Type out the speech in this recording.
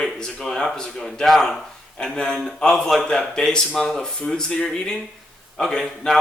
Is it going up? Is it going down? And then of like that base amount of foods that you're eating, okay, now.